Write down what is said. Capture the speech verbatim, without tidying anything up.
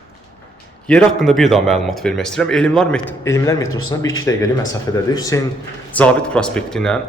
Yeri haqqında bir daha məlumat vermək istəyirəm. Elmlər met Elmlər metrosuna bir-iki dəqiqəlik məsafədədir. Hüseyn Cavid prospekti ilə.